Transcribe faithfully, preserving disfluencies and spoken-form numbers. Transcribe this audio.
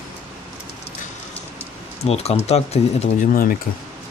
Вот контакты этого динамика.